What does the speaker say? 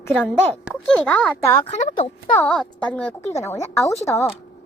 그런데 코끼리가 딱 하나밖에 없다. 나중에 코끼리가 나오면 아웃이다.